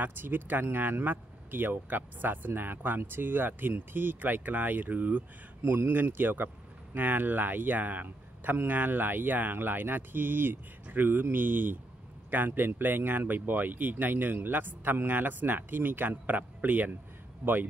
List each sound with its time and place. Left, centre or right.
0.0 s speech: right